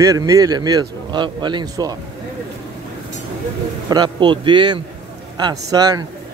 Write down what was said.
Vermelha mesmo, olhem só. Para poder assar.